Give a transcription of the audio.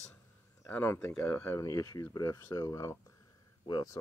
I don't think I'll have any issues, but if so, I'll weld some.